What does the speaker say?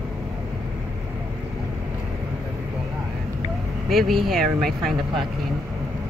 Maybe here we might find a parking.